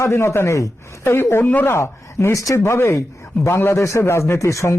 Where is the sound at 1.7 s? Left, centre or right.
Left.